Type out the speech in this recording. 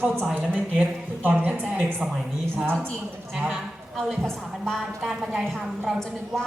เข้าใจและไม่ get ตอนนี้เด็กสมัยนี้ครับ จริงๆนะคะ เอาเลยภาษาบ้านๆการบรรยายธรรมเราจะนึกว่า